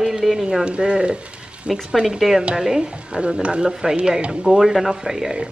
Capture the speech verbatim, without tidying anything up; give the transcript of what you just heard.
ஆயிலே நீங்கள் வந்து மிக்ஸ் பண்ணிக்கிட்டே இருந்தாலே அது வந்து நல்லா ஃப்ரை ஆகிடும், கோல்டனாக ஃப்ரை ஆகிடும்.